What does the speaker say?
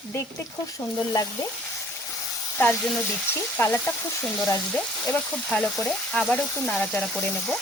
দেখতে খুব সুন্দর লাগবে তার জন্য দিচ্ছি, কালারটা খুব সুন্দর আসবে। এবার খুব ভালো করে আবারও একটু নাড়াচাড়া করে নেব।